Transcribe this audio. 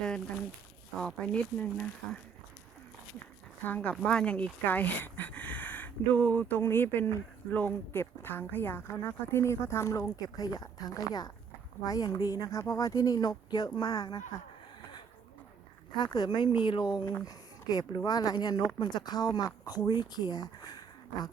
เดินกันต่อไปนิดนึงนะคะ ทางกลับบ้านยังอีกไกล ดูตรงนี้เป็นโรงเก็บถังขยะเขานะเขาที่นี่เขาทำโรงเก็บขยะถังขยะไว้อย่างดีนะคะ เพราะว่าที่นี่นกเยอะมากนะคะ ถ้าเกิดไม่มีโรงเก็บหรือว่าอะไรเนี่ยนกมันจะเข้ามาคุ้ยเขี่ย